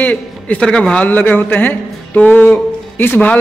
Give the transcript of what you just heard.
इस तरह का वाल्व लगे होते हैं। तो इस वाल्व